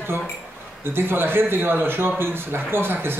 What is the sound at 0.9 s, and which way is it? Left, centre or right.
A man's voice, right.